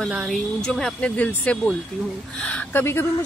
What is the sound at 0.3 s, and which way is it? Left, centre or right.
Speech, centre.